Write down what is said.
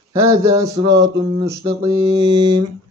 هذا صراط مستقيم.